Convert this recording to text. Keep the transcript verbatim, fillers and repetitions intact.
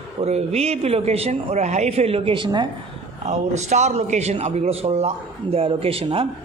ஒரு VIP location, ஒரு hi-fi லொக்கேஷனை, ஒரு ஸ்டார் லொக்கேஷன் அப்படி கூட சொல்லலாம் இந்த லொக்கேஷனை.